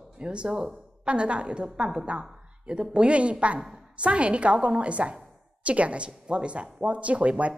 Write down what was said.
有的时候办得到，有的办不到，有的不愿意办。啥货你共我讲拢会使，这件代志我袂使，我这回不爱。